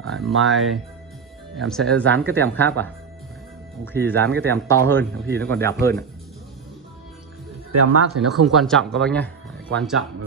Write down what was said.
Mai em sẽ dán cái tem khác vào. Có khi dán cái tem to hơn, có khi nó còn đẹp hơn. Tem mác thì nó không quan trọng các bác nhé. Quan trọng.